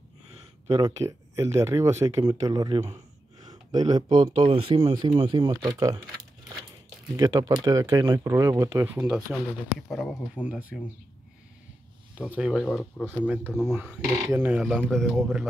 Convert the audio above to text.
Pero aquí, el de arriba sí hay que meterlo arriba. De ahí les pongo todo encima, encima, encima hasta acá. Y que esta parte de acá no hay problema porque esto es fundación. Desde aquí para abajo es fundación. Entonces ahí va a llevar puro cemento nomás. Ya tiene alambre de obra.